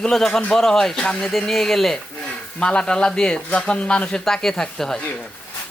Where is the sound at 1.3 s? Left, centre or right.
Centre.